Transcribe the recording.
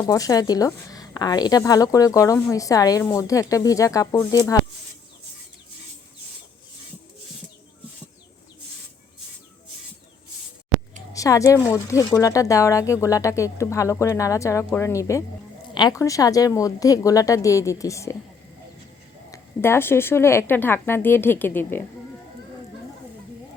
বসায় দিল। আর এটা ভালো করে গরম হয়েছে। আর এর মধ্যে একটা ভেজা কাপড় দিয়ে ভালো সাজের মধ্যে গোলাটা দেওয়ার আগে গোলাটাকে একটু ভালো করে নাড়াচাড়া করে নিবে। এখন সাজের মধ্যে গোলাটা দিয়ে দিতেছে। দেওয়া শেষ হলে একটা ঢাকনা দিয়ে ঢেকে দিবে।